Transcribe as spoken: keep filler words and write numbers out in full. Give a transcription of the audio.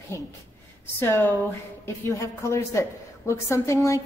pink. So if you have colors that look something like